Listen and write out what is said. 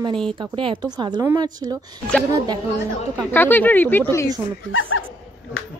মানে কাকুরা এত ফাজলামো মারছিল, সেজন্য আর দেখা হলো না। তো কাকু একটু রিপিট প্লিজ। শোনো প্লিজ।